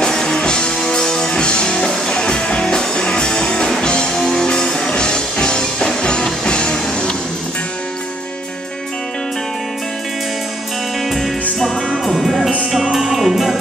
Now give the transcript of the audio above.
Smile, red star, red.